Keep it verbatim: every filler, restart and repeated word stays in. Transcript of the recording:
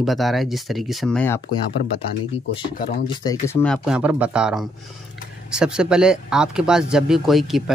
बता रहा है जिस तरीके से मैं आपको यहाँ पर बताने की कोशिश कर रहा हूँ, जिस तरीके से मैं आपको यहाँ पर बता रहा हूँ। सबसे पहले आपके पास जब भी कोई कीपैड।